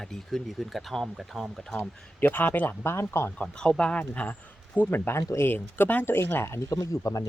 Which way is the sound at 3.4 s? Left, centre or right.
Centre.